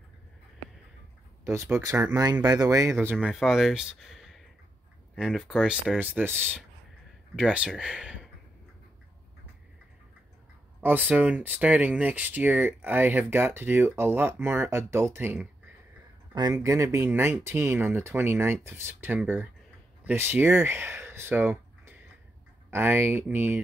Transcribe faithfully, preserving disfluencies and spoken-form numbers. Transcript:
Those books aren't mine, by the way. Those are my father's. And of course, there's this dresser. Also, starting next year, I have got to do a lot more adulting. I'm gonna be nineteen on the twenty-ninth of September this year, so I need